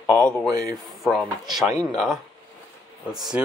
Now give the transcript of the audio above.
All the way from China. Let's see.